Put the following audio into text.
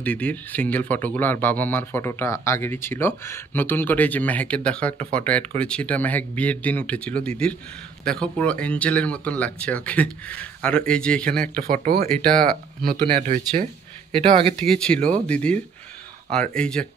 দিদির সিঙ্গেল ফটোগুলো, আর বাবা মার ফটোটা আগেরই ছিল। নতুন করে এই যে মেহেকের দেখো একটা ফটো অ্যাড করেছি, এটা মেহেক বিয়ের দিন উঠেছিল দিদির। দেখো পুরো এঞ্জেলের মতন লাগছে ওকে। আর এই যে এখানে একটা ফটো, এটা নতুন অ্যাড হয়েছে, এটাও আগের থেকেই ছিল দিদির। আর এই যে।